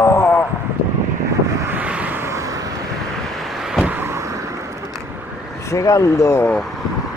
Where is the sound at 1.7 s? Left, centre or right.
Centre.